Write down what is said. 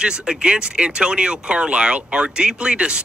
Against Antonio Carlisle are deeply disturbing.